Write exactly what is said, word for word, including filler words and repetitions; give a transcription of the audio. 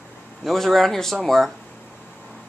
It was around here somewhere.